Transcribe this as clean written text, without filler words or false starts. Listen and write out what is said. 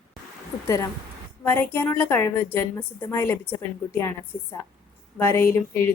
ഉത്തരം: വരയ്ക്കാനുള്ള കഴിവ് ജന്മസിദ്ധമായി ലഭിച്ച പെൺകുട്ടിയാണ് ഫിസ. വരയിലും.